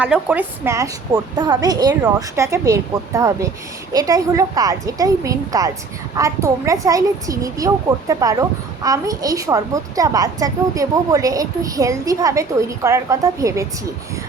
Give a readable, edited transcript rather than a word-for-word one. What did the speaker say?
ভালো করে স্ম্যাশ করতে হবে, এর রসটাকে বের করতে হবে। এটাই হলো কাজ, এটাই মেন কাজ। আর তোমরা চাইলে চিনি দিয়েও করতে পারো। আমি এই শরবতটা বাচ্চাকেও দেবো বলে একটু হেলদিভাবে তৈরি করার কথা ভেবেছি।